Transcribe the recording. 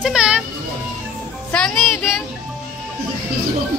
Değil mi? Sen ne yedin?